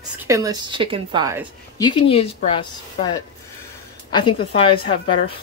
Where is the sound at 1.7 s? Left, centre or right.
Centre.